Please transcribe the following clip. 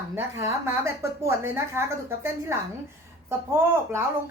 นะคะ มาแบบปวดๆเลยนะคะ กระดูกทับเส้นที่หลังสะโพกร้าวลง